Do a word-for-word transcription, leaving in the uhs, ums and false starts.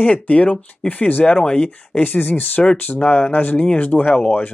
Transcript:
Derreteram e fizeram aí esses inserts na, nas linhas do relógio.